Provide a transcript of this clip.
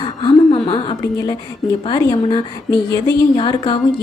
ஆமாம் மாமா அப்படிங்கல. இங்கே பாரு யமுனா, நீ எதையும் யாருக்காகவும்